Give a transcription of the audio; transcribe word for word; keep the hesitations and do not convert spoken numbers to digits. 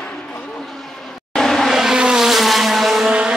(no speech)